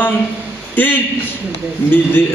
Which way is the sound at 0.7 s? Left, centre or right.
Left.